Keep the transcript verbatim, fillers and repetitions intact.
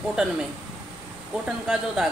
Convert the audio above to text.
Cotton में, cotton का जो धागा।